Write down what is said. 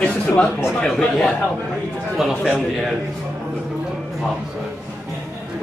It's just a motorbike helmet, yeah. One I found, yeah, the parts. So.